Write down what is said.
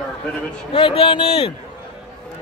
Hey, Danny!